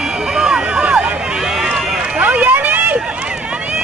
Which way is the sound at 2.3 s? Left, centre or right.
Right.